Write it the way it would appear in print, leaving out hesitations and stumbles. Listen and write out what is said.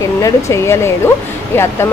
ఎన్నడూ చేయలేదు. ఈ అత్తమ్మ.